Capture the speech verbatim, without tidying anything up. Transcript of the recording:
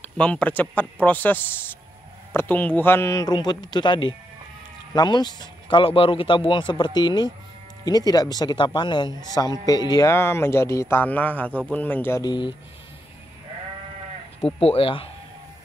Mempercepat proses pertumbuhan rumput itu tadi. Namun kalau baru kita buang seperti ini, ini tidak bisa kita panen sampai dia menjadi tanah ataupun menjadi pupuk ya.